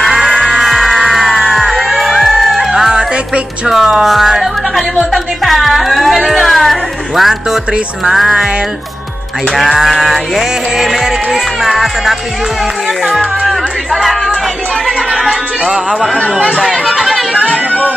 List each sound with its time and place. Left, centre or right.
0.1 s music: centre
2.7 s music: centre
9.6 s music: centre
13.5 s a sound: centre
15.2 s music: centre
16.0 s music: centre
16.8 s chatter: centre